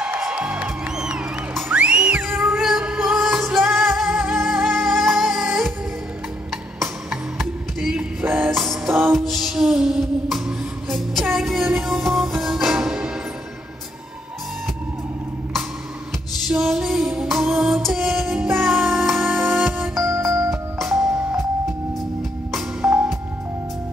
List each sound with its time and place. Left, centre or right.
0.2 s music: centre
2.5 s music: centre
7.3 s music: centre
8.0 s music: right
8.5 s music: centre
8.8 s music: right
9.1 s music: centre
16.4 s music: centre
20.0 s music: right
20.8 s music: centre
22.8 s music: centre